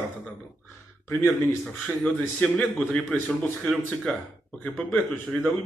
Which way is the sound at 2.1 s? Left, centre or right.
Centre.